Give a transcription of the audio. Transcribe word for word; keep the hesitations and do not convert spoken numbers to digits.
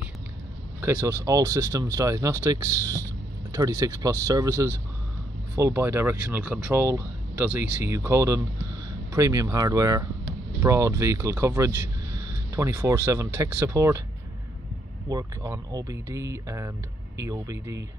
Okay, so it's all systems diagnostics, thirty-six plus services, full bidirectional control, does E C U coding, premium hardware, broad vehicle coverage, twenty-four seven tech support, work on O B D and E O B D.